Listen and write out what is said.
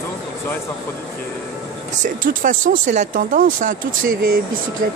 Donc ça reste un produit qui est... De toute façon, c'est la tendance, hein, toutes ces bicyclettes.